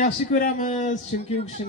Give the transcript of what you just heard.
Yaxshi ko'ramiz, chunki u kishini.